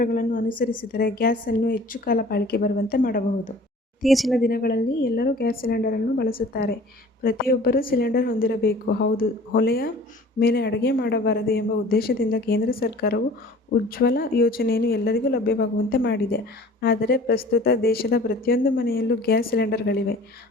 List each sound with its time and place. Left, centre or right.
0.0 s a woman's voice: left
4.0 s speech: centre
4.4 s a woman's voice: left